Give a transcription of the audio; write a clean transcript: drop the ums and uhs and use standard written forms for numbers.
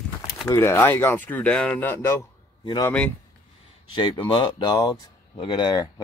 Look at that. I ain't got them screwed down or nothing though. You know what I mean? Shaped them up, dogs. Look at there.